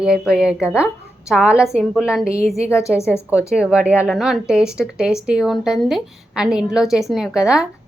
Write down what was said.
అయిపోయాయి కదా. చాలా సింపుల్ అండ్ ఈజీగా చేసేసుకోవచ్చు ఈ వడియాలను. అండ్ టేస్ట్కి టేస్టీగా ఉంటుంది. అండ్ ఇంట్లో చేసినవి కదా.